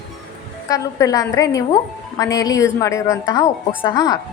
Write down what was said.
ಕಲ್ಲುಪ್ಪಿಲ್ಲ ಅಂದರೆ ನೀವು ಮನೆಯಲ್ಲಿ ಯೂಸ್ ಮಾಡಿರುವಂತಹ ಉಪ್ಪು ಸಹ ಹಾಕ್ಬೋದು.